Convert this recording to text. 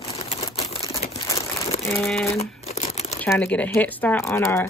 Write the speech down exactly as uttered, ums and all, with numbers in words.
And trying to get a head start on our